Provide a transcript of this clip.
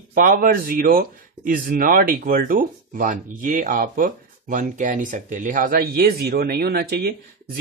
Power 0 is not equal to 1, ये आप 1 कह नहीं सकते, लिहाजा ये 0 नहीं होना चाहिए।